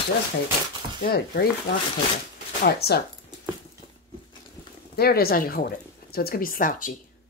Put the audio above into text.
Just paper. Good grief, lots of paper. All right, so there it is as you hold it. So it's going to be slouchy.